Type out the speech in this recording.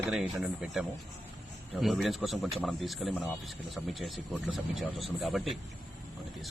దగ్గర 800 పెట్టాము. ఎవిడెన్స్ కోసం కొంచెం మనం తీసుకెళ్ళి మన ఆఫీస్కి సబ్మిట్ చేసి కోర్టులో సబ్మిట్ చేయాల్సి వస్తుంది కాబట్టి కొన్ని.